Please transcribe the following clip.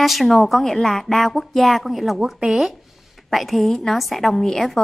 National có nghĩa là đa quốc gia, có nghĩa là quốc tế. Vậy thì nó sẽ đồng nghĩa với.